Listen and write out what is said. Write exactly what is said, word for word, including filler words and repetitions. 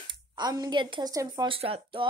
I'm gonna get tested for strep throat.